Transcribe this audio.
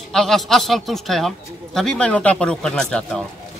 असंतुष्ट है हम, तभी मैं नोटा प्रयोग करना चाहता हूँ।